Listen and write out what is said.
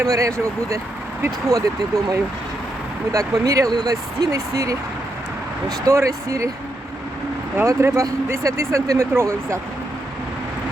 Мережево буде підходити, думаю. Ми так поміряли, у нас стіни сірі, штори сірі. Але треба 10-сантиметровий взяти.